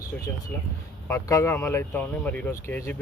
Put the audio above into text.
ఇన్స్టిట్యూషన్స్లో పక్కాగా అమలు అవుతూ ఉన్నాయి. మరి ఈరోజు కేజీబీ.